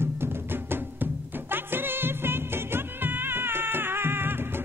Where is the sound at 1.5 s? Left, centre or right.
Right.